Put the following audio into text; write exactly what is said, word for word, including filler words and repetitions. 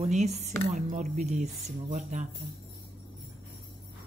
Buonissimo e morbidissimo, guardate.